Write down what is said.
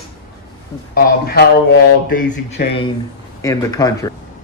Powerwall daisy chain in the country.